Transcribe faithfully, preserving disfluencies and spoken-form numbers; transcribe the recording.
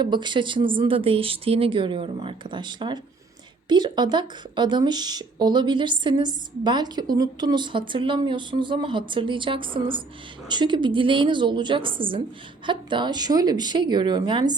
Bakış açınızın da değiştiğini görüyorum arkadaşlar. Bir adak adamış olabilirsiniz. Belki unuttunuz, hatırlamıyorsunuz ama hatırlayacaksınız. Çünkü bir dileğiniz olacak sizin. Hatta şöyle bir şey görüyorum. Yani